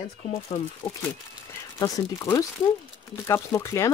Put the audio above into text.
1,5. Okay, das sind die größten. Da gab es noch kleinere.